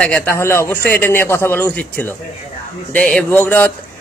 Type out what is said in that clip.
থাকে তাহলে অবশ্যই এটা নিয়ে কথা বলা উচিত ছিল যে এই বগুড়া।